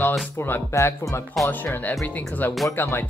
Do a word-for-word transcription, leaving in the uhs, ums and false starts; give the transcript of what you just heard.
For my back, for my posture and everything, because I work at my